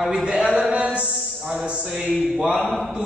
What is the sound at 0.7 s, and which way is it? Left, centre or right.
Music, right.